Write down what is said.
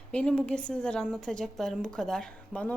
Benim bugün sizlere anlatacaklarım bu kadar. Bana